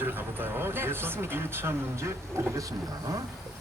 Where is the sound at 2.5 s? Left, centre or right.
Right.